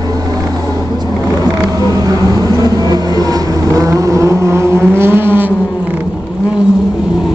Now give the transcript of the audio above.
(no speech)